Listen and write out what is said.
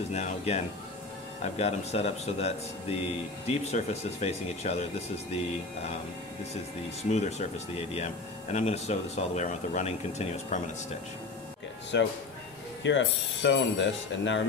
Now again, I've got them set up so that the deep surface is facing each other. This is the smoother surface, the ADM, and I'm going to sew this all the way around with a running continuous permanent stitch. Okay, so here I've sewn this, and now